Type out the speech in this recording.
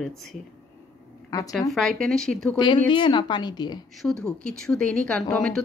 করেছি। একটা ফ্রাই প্যানে সিদ্ধ করে নিয়েছি। তেল দিয়ে না পানি দিয়ে? শুধু, কিছু দেইনি, কারণ টমেটো।